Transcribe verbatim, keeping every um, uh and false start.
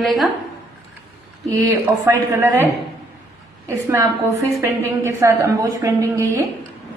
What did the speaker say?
मिलेगा। ये of white colour है, इसमें आपको फिश पेंटिंग के साथ अम्बोज पेंटिंग है ये।